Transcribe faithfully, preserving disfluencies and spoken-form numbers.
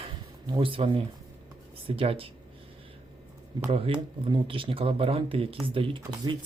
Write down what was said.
Ось вони сидять, враги, внутрішні колаборанти, які здають позиції.